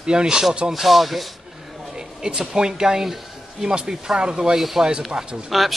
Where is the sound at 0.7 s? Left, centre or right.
Centre.